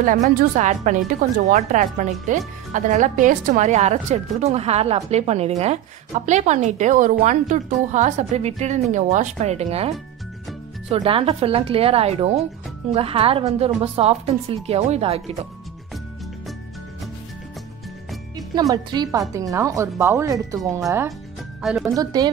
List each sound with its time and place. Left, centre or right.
0.0 s a woman's voice: right
18.3 s speech: centre